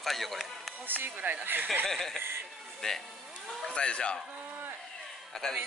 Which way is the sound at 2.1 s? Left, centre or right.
Right.